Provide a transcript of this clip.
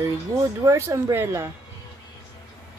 Very good. Where's umbrella?